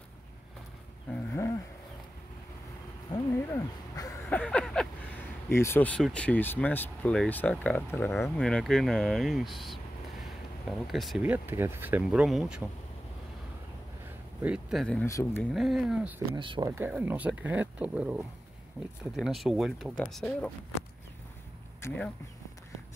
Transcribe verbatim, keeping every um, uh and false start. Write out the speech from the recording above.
Ajá. Ah, mira. Hizo su chismes place acá atrás. Mira qué nice. Claro que sí, viste que sembró mucho. Viste, tiene sus guineos, tiene su aquel, no sé qué es esto, pero viste, tiene su huerto casero. Mira.